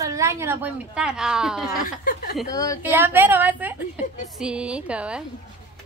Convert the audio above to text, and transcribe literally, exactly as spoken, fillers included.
El año la voy a invitar. Ah. Todo el que ya pero va a ser. Sí, cabal.